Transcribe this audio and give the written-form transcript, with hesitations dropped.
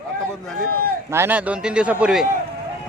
आता बंद झाले? नाही नाही, 2-3 दिवसापूर्वी.